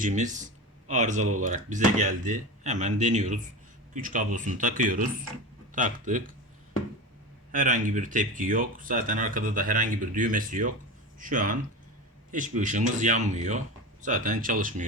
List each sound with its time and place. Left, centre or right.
0.0 s speech: right
7.5 s speech: right